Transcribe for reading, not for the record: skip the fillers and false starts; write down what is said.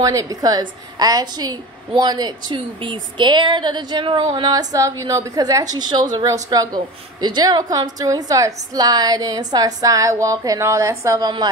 It because I actually wanted to be scared of the general and all that stuff, you know, because it actually shows a real struggle. The general comes through and he starts sliding, starts sidewalking and all that stuff. I'm like,